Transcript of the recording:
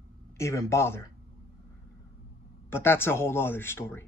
even bother. But that's a whole other story.